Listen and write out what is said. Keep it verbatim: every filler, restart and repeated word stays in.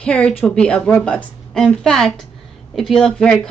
Carriage will be of Robux. In fact, if you look very